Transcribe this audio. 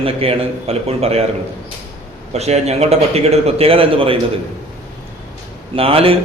എന്നൊക്കെയാണ് പലപ്പോഴും പറയാറുള്ളത്. പക്ഷേ ഞങ്ങളുടെ പട്ടികയുടെ ഒരു പ്രത്യേകത എന്ന് പറയുന്നത് 4